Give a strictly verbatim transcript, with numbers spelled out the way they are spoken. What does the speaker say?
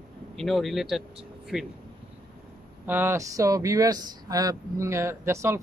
you know related field. Uh, so viewers, uh, mm, uh, that's all.